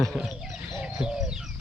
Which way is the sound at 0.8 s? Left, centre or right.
Centre.